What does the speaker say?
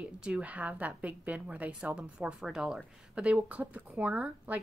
Do have that big bin where they sell them 4 for $1, but they will clip the corner like